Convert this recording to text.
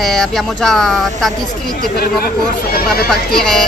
Abbiamo già tanti iscritti per il nuovo corso che dovrebbe partire.